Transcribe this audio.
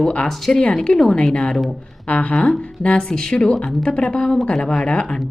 ఆశ్చర్యానికి లోనైనారు. ఆహా, నా శిష్యుడు అంత ప్రభావము కలవాడా?